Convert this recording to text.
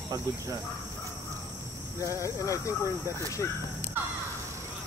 Pagod siya. Yeah, and I think we're in better shape.